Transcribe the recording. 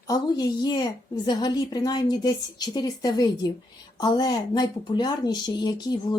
Алоє є взагалі принаймні десь 400 видів, але найпопулярніші, які